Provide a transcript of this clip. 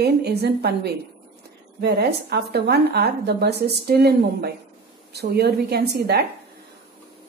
Is in Panvel, whereas after 1 hour the bus is still in Mumbai. So here we can see that